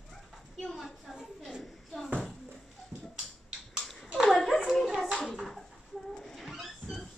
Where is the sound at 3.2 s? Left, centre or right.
Centre.